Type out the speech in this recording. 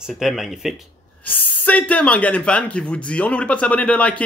C'était magnifique. C'était Manganimefan qui vous dit, on n'oublie pas de s'abonner, de liker.